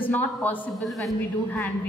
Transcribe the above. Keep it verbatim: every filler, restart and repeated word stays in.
Is not possible when we do hand.